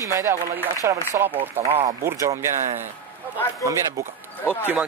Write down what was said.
Idea quella di calciare verso la porta, ma Burgio non viene bucato. Ottimo.